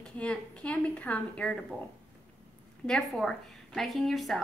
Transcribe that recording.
Can become irritable. Therefore, making yourself